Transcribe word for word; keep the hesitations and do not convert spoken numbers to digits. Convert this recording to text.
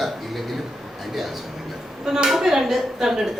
ഇല്ലെങ്കിലും അതിന്റെ ആവശ്യമൊന്നുമില്ല. അപ്പൊ നമുക്ക് രണ്ട് തണ്ടെടുത്ത്.